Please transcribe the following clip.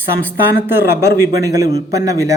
സംസ്ഥാനത്ത് റബ്ബർ വിപണികളിൽ ഉൽപ്പന്ന വില.